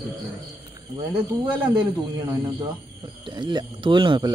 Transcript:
അപ്പോൾ അതിന്റെ തൂവെല്ലാം എന്തെങ്കിലും തൂങ്ങിയണോ അതിനകത്തോ? ഇല്ല, തൂവലിന് കുഴപ്പമില്ല.